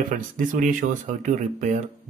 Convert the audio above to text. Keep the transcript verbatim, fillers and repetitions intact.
Friends, this video shows how to repair.